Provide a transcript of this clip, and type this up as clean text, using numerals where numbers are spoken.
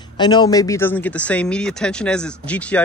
I know maybe it doesn't get the same media attention as its GTI